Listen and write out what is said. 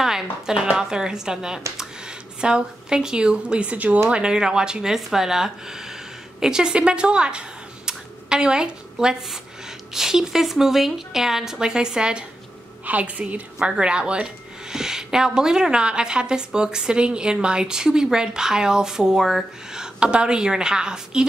Time that an author has done that. So thank you, Lisa Jewell. I know you're not watching this, but it meant a lot. Anyway, let's keep this moving. And like I said, Hagseed, Margaret Atwood. Now, believe it or not, I've had this book sitting in my to-be-read pile for about a year and a half.